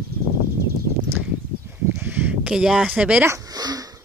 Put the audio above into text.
Que ya se verá.